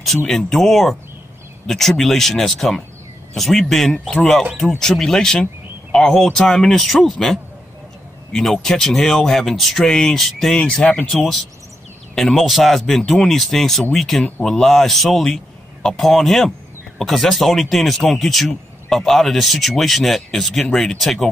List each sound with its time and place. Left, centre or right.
0.3 s speech: centre
10.6 s speech: left
12.2 s speech: centre